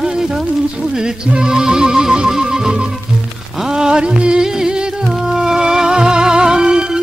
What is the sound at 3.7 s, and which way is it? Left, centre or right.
Music, right.